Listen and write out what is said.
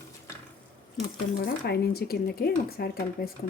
మొత్తం కూడా పైనుంచి కిందకి ఒకసారి కలిపేసుకుందాం.